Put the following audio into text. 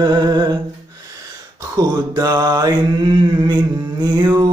خد عين مني.